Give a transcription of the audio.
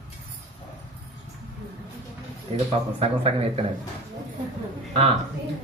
ఏదో పాపం సగం సగం ఎత్తినారు.